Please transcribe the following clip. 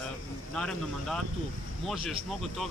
U narednom mandatu može još mnogo toga.